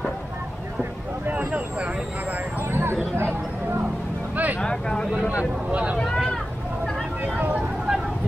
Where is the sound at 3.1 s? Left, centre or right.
Right.